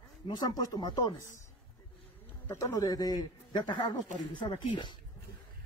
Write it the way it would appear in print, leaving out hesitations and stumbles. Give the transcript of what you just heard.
Nos han puesto matones, tratando de atajarnos para ingresar aquí.